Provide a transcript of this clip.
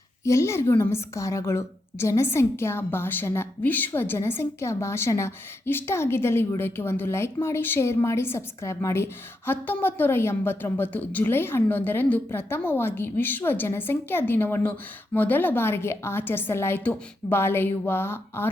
ಎಲ್ಲರಿಗೂ ನಮಸ್ಕಾರಗಳು. ಜನಸಂಖ್ಯಾ ಭಾಷಣ, ವಿಶ್ವ ಜನಸಂಖ್ಯಾ ಭಾಷಣ ಇಷ್ಟ ಆಗಿದ್ದಲ್ಲಿ ವಿಡಿಯೋಕ್ಕೆ ಒಂದು ಲೈಕ್ ಮಾಡಿ, ಶೇರ್ ಮಾಡಿ, ಸಬ್ಸ್ಕ್ರೈಬ್ ಮಾಡಿ. 1989 ಜುಲೈ 11ರಂದು ಪ್ರಥಮವಾಗಿ ವಿಶ್ವ ಜನಸಂಖ್ಯಾ ದಿನವನ್ನು ಮೊದಲ ಬಾರಿಗೆ ಆಚರಿಸಲಾಯಿತು. ಬಾಲ್ಯ ವಿವಾಹ.